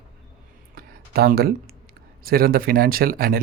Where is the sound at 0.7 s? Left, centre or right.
Right.